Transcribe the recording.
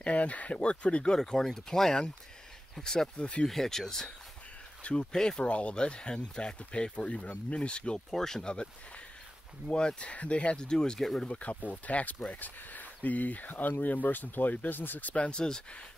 And it worked pretty good according to plan, except the few hitches. To pay for all of it, and in fact to pay for even a minuscule portion of it, what they had to do is get rid of a couple of tax breaks. The unreimbursed employee business expenses